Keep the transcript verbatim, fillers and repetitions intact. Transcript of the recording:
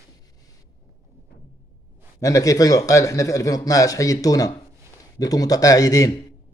لأن كيف يعقل حنا في ألفين واثناش حيدتونا، قلتوا متقاعدين.